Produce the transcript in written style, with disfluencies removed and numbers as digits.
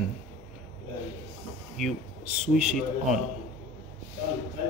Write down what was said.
You switch it on.